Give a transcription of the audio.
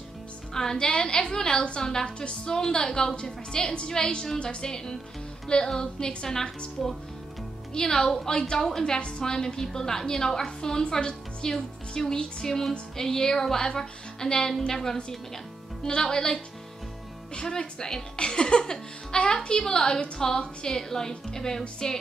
And then everyone else on that, there's some that I go to for certain situations or certain little nicks or knacks, but you know, I don't invest time in people that, you know, are fun for the few weeks, few months, a year or whatever, and then never gonna see them again. You know, that way, like, how do I explain it? I have people that I would talk to, like, about certain